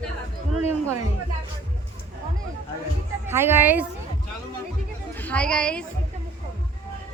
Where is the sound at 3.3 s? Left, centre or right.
Centre.